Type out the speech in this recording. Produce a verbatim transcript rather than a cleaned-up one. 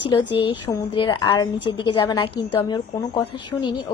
ছিল যে সমুদ্রের আর নিচের দিকে যাবে না, কিন্তু আমি ওর কোনো কথা শুনিনি।